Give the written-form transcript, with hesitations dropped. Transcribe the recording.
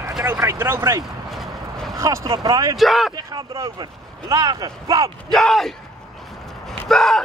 Eroverheen, eroverheen. Gas erop, Brian. Ja! Lichaam erover. Lager. Bam. Nee!